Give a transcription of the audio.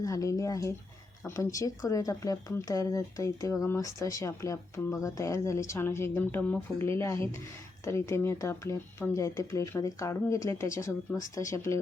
झालेले आहेत. आपण चेक करूयात आपले अप्पम तयार झाले. तर इथे बघा, मस्त असे आपले अप्पम बघा तयार झाले, छान असे एकदम टम्म फुगलेले आहेत. तर इथे मी आता आपले अप्पम जे आहेत ते प्लेटमध्ये काढून घेतले. त्याच्यासोबत मस्त असे आपले.